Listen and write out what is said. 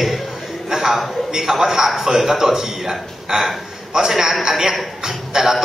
นะครับ มีคำว่า transfer ก็ตัว T แล้วเพราะฉะนั้นอันเนี้ยแต่ละ